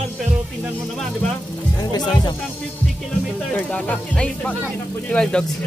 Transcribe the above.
Pero tingnan mo naman, di ba? Ano best na isa? Umabot ng 50 kilometers. Third ata. Ay, si Wild Dogs.